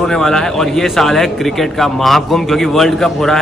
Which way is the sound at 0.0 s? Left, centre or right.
Centre.